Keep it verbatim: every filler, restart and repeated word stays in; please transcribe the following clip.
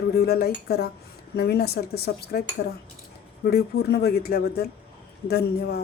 व्हिडिओला लाईक करा, नवीन असाल तर सबस्क्राईब करा. व्हिडिओ पूर्ण बघितल्याबद्दल धन्यवाद.